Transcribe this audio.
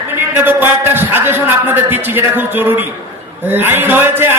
Minute নেবো, কয়েকটা suggestion আপনাদের দিচ্ছি যেটা খুব জরুরি। আইন হয়েছে।